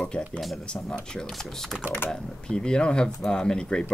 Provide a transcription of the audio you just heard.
At the end of this, I'm not sure. Let's go stick all that in the PV. I don't have many great